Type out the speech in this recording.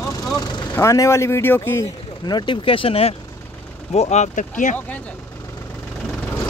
आने वाली वीडियो की नोटिफिकेशन है वो आप तक किया।